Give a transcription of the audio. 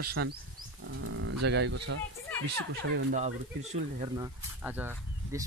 आकर्षण जगाएको छ। विश्वको सबैभन्दा अग्लो त्रिशूल हेर्न आज देश।